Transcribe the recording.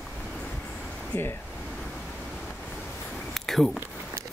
Yeah. Cool.